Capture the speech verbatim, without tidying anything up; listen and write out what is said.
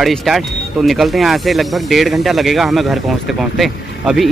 गाड़ी स्टार्ट, तो निकलते हैं यहाँ से, लगभग डेढ़ घंटा लगेगा हमें घर पहुँचते पहुँचते। अभी।